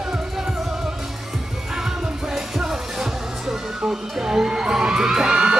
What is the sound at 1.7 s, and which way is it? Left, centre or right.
Music, centre.